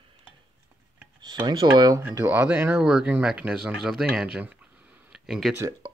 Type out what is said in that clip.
Slings oil into all the inner working mechanisms of the engine and gets it